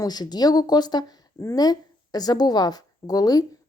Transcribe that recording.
Що Дієго Коста не забував голи.